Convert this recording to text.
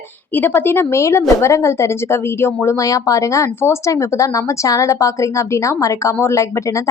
இதை பற்றின மேலும் விவரங்கள் தெரிஞ்சுக்க வீடியோ முழுமையாக பாருங்கள். And first time இப்போ தான் நம்ம சேனலை பார்க்குறீங்க அப்படின்னா மறக்காமல் ஒரு லைக் பட்டனை.